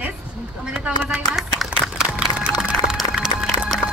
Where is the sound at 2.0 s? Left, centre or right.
Centre.